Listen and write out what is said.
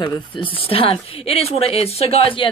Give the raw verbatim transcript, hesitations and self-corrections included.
Over the stand. It is what it is. So guys, yeah.